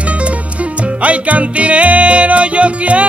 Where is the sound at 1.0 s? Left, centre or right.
Right.